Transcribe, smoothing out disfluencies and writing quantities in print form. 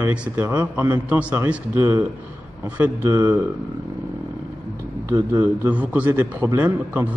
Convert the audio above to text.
Avec cette erreur. En même temps, ça risque de, en fait, de vous causer des problèmes quand vous